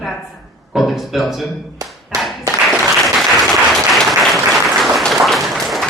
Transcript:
Pracy. Kodeks pracy. Tak, jest.